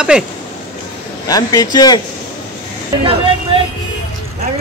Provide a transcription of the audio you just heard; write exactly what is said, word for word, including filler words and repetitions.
पे। मैम पीछे।